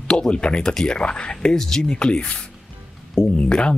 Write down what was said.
Todo el planeta Tierra. Es Jimmy Cliff, un gran